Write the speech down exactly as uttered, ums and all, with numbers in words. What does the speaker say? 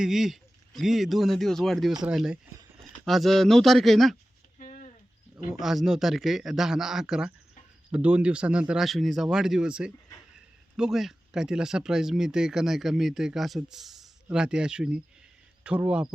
घी घी दोन दिवस वाढदिवस राहिलाय. आज अं, नऊ तारीख आहे ना? आज नऊ तारीख आहे, दहा ना अकरा, दोन दिवसानंतर अश्विनीचा वाढदिवस आहे. बघूया काय तिला सरप्राईज मिळते का नाही, का मिळते का असंच राहते अश्विनी, ठरवू आपण.